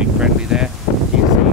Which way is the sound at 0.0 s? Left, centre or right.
Centre.